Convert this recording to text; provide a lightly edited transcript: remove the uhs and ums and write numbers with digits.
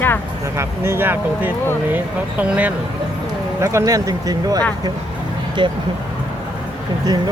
จ้ะ นะครับ นี่ยากตรงที่ตรงนี้เขาต้องแน่น แล้วก็แน่นจริง ๆ ด้วย ค่ะ เก็บจริงๆด้วย